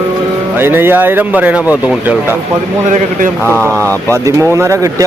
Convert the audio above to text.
15,000 പറയണ പോത്തും കുട്ടികൾട്ടാ. 13.5 കിട്ടി. ആ, 13.5 കിട്ടിയ.